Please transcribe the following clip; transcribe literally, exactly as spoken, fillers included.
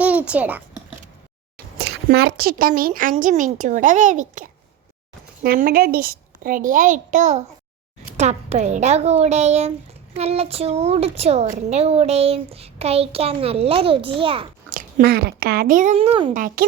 തിരിച്ചിടാം. മറിച്ചിട്ട മീൻ അഞ്ച് മിനിറ്റ് കൂടെ വേവിക്കാം. നമ്മുടെ ഡിഷ് റെഡിയായിട്ടോ. കപ്പയുടെ കൂടെയും നല്ല ചൂട് ചോറിന്റെ കൂടെയും കഴിക്കാൻ നല്ല രുചിയാ. മറക്കാതെ ഇതൊന്നും ഉണ്ടാക്കി.